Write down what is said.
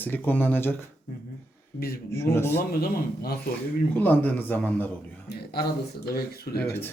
Silikonlanacak. Hı. Biz bunu Şurası. kullanmıyoruz ama nasıl oluyor bilmiyorum. Kullandığınız zamanlar oluyor. Yani arada sırada belki su döküyoruz. Evet.